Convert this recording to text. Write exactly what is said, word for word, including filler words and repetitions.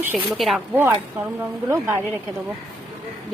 সেগুলোকে রাখবো, আর নরম নরমগুলো বাইরে রেখে দেবো।